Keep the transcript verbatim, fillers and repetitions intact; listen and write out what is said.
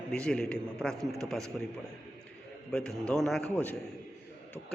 બીજી લીટીમાં પ્રાથમિક તપાસ કરવી પડે. ભાઈ, ધંધો નાખવો છે તો.